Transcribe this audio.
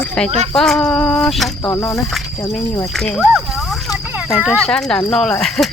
Pais rau pog sab tom no na, cov me nyuam ces pais rau sab nram no lawm.